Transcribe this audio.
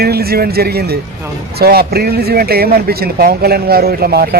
Release event జరిగింది. So ఆ pre release event ఏమనిపించింది పవన్ కళ్యాణ్ గారు ఇట్లా?